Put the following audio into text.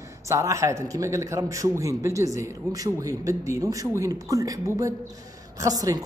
صراحة كما قال لك راهم مشوهين بالجزائر ومشوهين بالدين ومشوهين بكل الحبوبات، مخسرين.